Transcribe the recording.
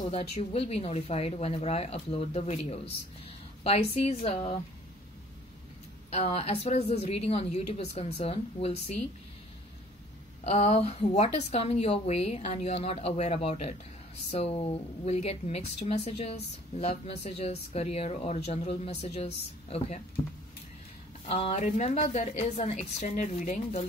So that you will be notified whenever I upload the videos. Pisces, as far as this reading on YouTube is concerned, we'll see what is coming your way and you are not aware about it. So we'll get mixed messages, love messages, career or general messages. Okay. Remember, there is an extended reading. The